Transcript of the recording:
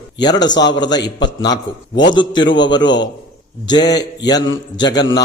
2024. ಓದುತ್ತಿರುವವರು JN Jagannath.